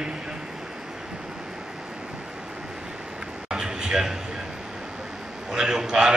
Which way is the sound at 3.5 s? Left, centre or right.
Centre.